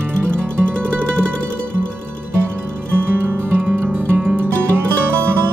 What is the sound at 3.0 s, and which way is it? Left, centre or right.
Music, right.